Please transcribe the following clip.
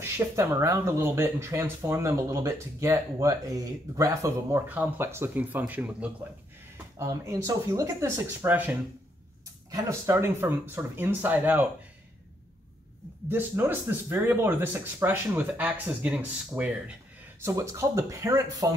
Shift them around a little bit and transform them a little bit to get what a graph of a more complex looking function would look like. And so if you look at this expression, kind of starting from sort of inside out, notice this variable or this expression with x is getting squared. So what's called the parent function.